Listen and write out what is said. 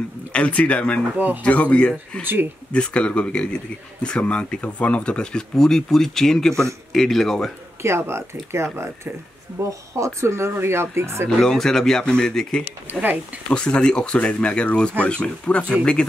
LC diamond जो भी है जी, जिस कलर को भी कह लीजिए। देखिए इसका मांग टीका one of the best piece, पूरी पूरी चेन के ऊपर एडी लगा हुआ है। क्या बात है, क्या बात है, बहुत सुंदर। और ये आप देख सकते हैं लॉन्ग सेट अभी आपने मेरे देखे, राइट, उसके साथ ही ऑक्सीडाइज में आ गया रोज पॉलिश में, पूरा फैब्रिक।